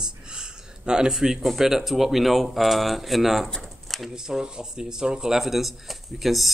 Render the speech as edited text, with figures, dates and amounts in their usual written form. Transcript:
Now, and if we compare that to what we know of the historical evidence, we can